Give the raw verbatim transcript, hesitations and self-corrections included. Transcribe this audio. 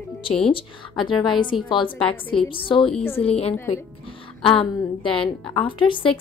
change. Otherwise he falls back asleep so easily and quick. Um, then after six.